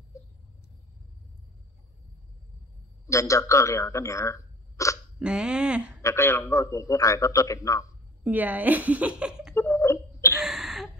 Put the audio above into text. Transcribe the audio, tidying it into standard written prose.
Nco nco koj li os koj niam. Ne. Yog koj yog hluas nkauj ces kuv hais koj tuaj pem no. Yais.